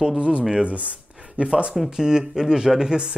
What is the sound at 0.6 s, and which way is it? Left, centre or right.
Speech, right.